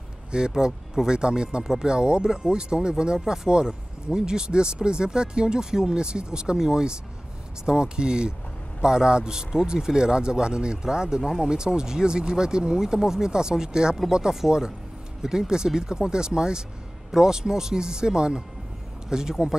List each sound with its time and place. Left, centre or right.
0.6 s speech: centre